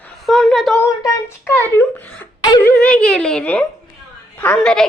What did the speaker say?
Sonra da oradan çıkarım. Evime gelirim. Pandara.